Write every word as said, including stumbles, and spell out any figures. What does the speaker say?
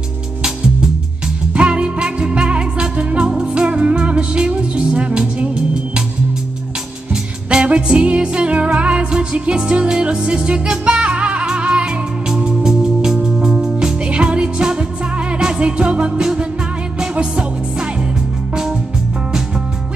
Patty packed her bags, left a note for her mama. She was just seventeen. There were tears in her eyes when she kissed her little sister goodbye. They held each other tight as they drove on through the night. They were so excited.